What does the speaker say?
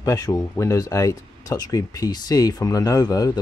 Special Windows 8 touchscreen PC from Lenovo, the